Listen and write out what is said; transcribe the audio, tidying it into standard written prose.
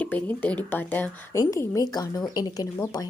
பேரையும் தேடி பார்த்தேன், எங்கேயுமே காணோம். எனக்கு என்னமோ பயம்.